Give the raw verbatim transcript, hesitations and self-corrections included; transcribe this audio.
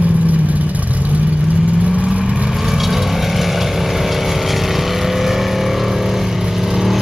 (no speech)